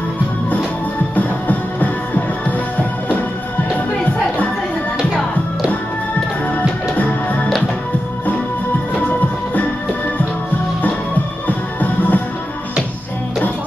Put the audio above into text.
对称啊，这里很难跳啊。